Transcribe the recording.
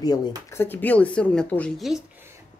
Белый. Кстати, белый сыр у меня тоже есть.